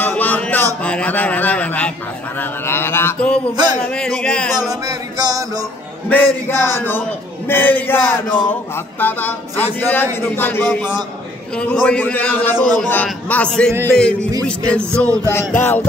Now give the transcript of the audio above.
Guarda. Tu vuò fà l'americano, l'americano, americano, americano, ma se bevi whisky e soda,